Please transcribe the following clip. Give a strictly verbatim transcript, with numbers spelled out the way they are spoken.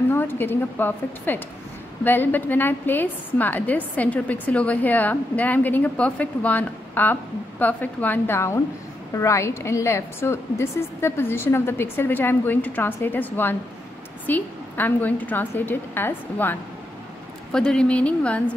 Not getting a perfect fit. Well, but when I place my, this center pixel over here, then I'm getting a perfect one up, perfect one down, right and left. So this is the position of the pixel which I'm going to translate as one. See, I'm going to translate it as one. For the remaining ones,